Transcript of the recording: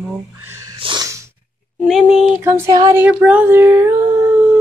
Nini, come say hi to your brother.